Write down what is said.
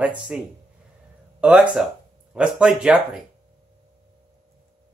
Let's see. Alexa, let's play Jeopardy.